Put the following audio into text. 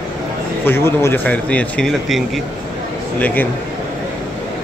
खुशबू तो मुझे खैर इतनी अच्छी नहीं लगती इनकी, लेकिन।